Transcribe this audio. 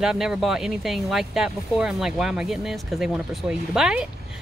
I've never bought anything like that before. I'm like, why am I getting this? Because they want to persuade you to buy it.